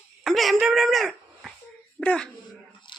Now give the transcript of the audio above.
ഇവിടെ ഇവിടെ ഇവിടെ ഇവിടെ ഇവിടെ വാ.